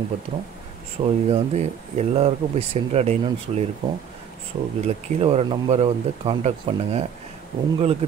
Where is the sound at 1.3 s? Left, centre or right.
Right.